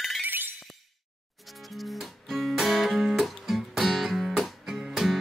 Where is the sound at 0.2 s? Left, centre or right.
Right.